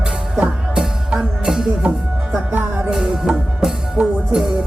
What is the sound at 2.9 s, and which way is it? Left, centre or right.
Music, centre.